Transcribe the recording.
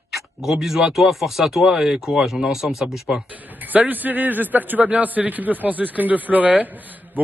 Gros bisous à toi, force à toi et courage. On est ensemble, ça bouge pas. Salut Cyril, j'espère que tu vas bien. C'est l'équipe de France d'escrime de Fleuret.